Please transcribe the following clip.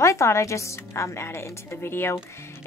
I thought I'd just add it into the video.